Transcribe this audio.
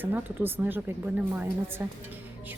Ціна, то тут знижок якби немає на це.